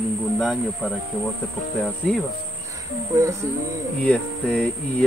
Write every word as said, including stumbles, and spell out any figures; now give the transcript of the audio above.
Ningún daño para que vos te portes así, va. Pues sí. Y este, y